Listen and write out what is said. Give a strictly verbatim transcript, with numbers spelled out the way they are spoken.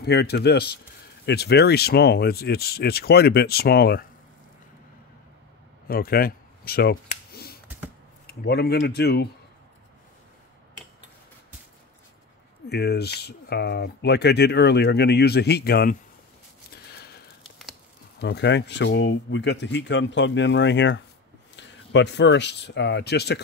Compared to this, it's very small. It's, it's, it's quite a bit smaller. Okay, so what I'm gonna do is, uh, like I did earlier, I'm gonna use a heat gun. Okay, so we got the heat gun plugged in right here. But first, uh, just a